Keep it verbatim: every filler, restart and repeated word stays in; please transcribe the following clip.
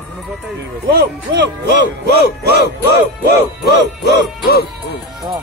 Uou, uou, uou, uou, uou, uou, uou, uou, uou, uou.